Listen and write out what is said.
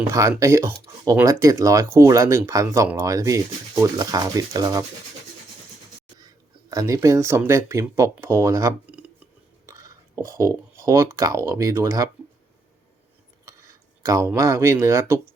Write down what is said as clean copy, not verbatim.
1,000เอ้ยองค์ละ700คู่ละ1,200นะพี่พูดราคาผิดกันแล้วครับ อันนี้เป็นสมเด็จพิมพ์ปกโพนะครับ โอ้โหโคตรเก่าพี่ดูนะครับ เก่ามากพี่เนื้อตุ๊บ